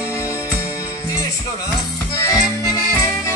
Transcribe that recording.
I jeszcze raz.